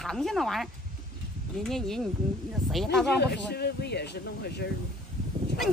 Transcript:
螃蟹那玩意儿，人家那谁大壮不说？吃的不也是那么回事吗？那你。